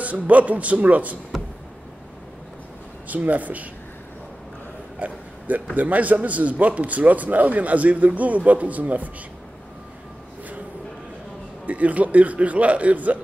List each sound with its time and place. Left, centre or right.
0.0 s a man's voice: right
1.3 s a sound: centre
3.1 s a man's voice: right
4.9 s a sound: right
5.8 s a man's voice: right
11.6 s a man's voice: right